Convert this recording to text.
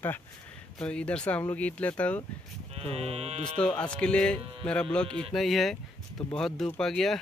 तो इधर से हम लोग ईंट लेता हूँ। तो दोस्तों आज के लिए मेरा ब्लॉग इतना ही है। तो बहुत धूप आ गया।